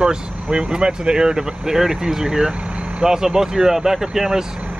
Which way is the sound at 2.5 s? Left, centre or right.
Right.